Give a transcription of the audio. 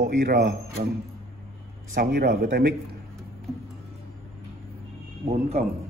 Bộ IR và sóng IR với tay mic, 4 cổng.